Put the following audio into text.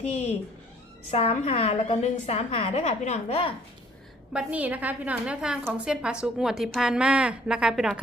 ที่35แล้วก็135เด้อค่ะพี่น้องเด้อ บัดนี้นะคะ พี่น้องแนวทางของเซียนผาสุกงวดที่ผ่านมานะคะ พี่น้อง